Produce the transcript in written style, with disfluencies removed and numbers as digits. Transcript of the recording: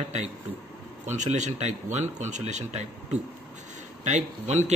Type 2, consolation type 1, consolation type 2। Type 1 के।